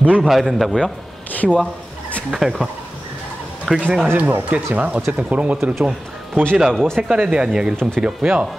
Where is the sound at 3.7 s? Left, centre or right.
Centre.